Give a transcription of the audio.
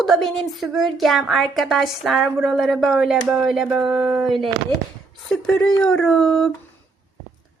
Bu da benim süpürgem arkadaşlar. Buraları böyle böyle böyle süpürüyorum.